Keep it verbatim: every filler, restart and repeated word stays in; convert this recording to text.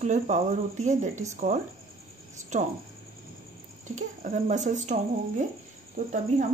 Power होती है, that is called strong. ठीक है, अगर मसल स्ट्रॉन्ग होंगे तो तभी हम।